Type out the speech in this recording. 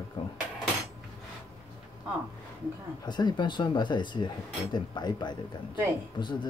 哦，你看，好像一般酸白菜也是有点白白的感觉，对，不是这。